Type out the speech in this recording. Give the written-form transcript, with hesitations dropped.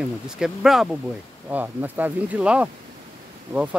Diz que é brabo o boi. Ó, nós tá vindo de lá, ó. Vou